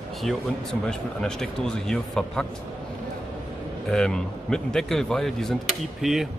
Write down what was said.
Hier unten zum Beispiel an der Steckdose hier verpackt. Mit einem Deckel, weil die sind IP.